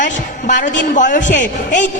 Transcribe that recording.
12 দিন বয়সে এই।